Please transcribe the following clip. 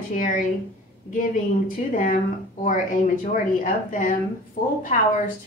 Giving to them, or a majority of them, full powers.